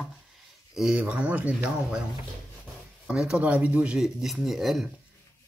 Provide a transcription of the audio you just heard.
Et vraiment, je l'aime bien en vrai, hein. En même temps, dans la vidéo, j'ai dessiné elle.